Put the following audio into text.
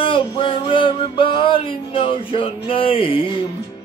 Where everybody knows your name.